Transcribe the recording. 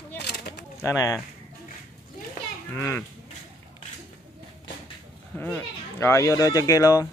Đây nè. Ừ. Rồi vô đưa chân kia luôn.